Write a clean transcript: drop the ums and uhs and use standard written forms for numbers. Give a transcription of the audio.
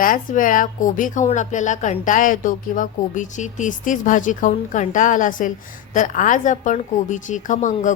बऱ्याच वेळा कोबी खाऊन आपल्याला कंटाळा येतो किंवा कोबीची तीच तीच भाजी खाऊन कंटाळा आला असेल तर आज आपण कोबीची खमंग.